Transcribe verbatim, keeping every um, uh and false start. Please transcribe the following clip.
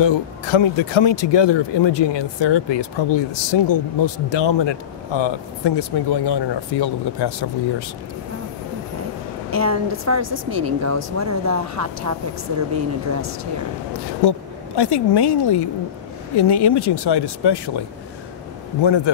So coming, the coming together of imaging and therapy is probably the single most dominant uh, thing that's been going on in our field over the past several years. Oh, okay. And as far as this meeting goes, what are the hot topics that are being addressed here? Well, I think mainly in the imaging side especially, one of the